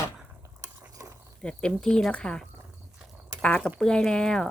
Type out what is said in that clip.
เดือดเต็มที่แล้วค่ะ ปลากับเปื่อยแล้ว